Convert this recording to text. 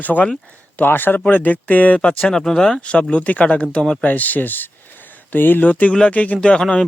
সকাল। তো আসার পরে দেখতে পাচ্ছেন আপনারা সব লতি কাটা কিন্তু আমার প্রায় শেষ। তো এই লতিগুলাকেই কিন্তু এখন আমি